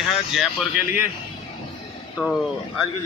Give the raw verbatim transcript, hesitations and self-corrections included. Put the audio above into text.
है जयपुर के लिए। तो आज की।